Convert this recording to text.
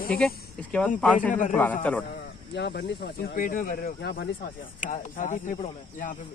ठीक है। इसके बाद 5 सेकंड फुलाना। चलो यहाँ भरनी सांस, तुम पेट में भर रहे हो, यहाँ भरनी सांस, यहाँ छाती फेफड़ों में, यहाँ पे।